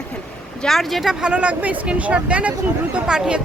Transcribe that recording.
যার যেটা ভালো লাগবে স্ক্রিনশট দেন এবং দ্রুত পাঠিয়ে।